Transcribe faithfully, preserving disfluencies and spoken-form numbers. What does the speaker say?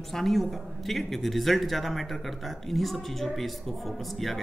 नुकसान ही होगा, ठीक है, क्योंकि रिजल्ट ज़्यादा मैटर करता है। तो इन्हीं सब चीज़ों पे इसको फोकस किया गया।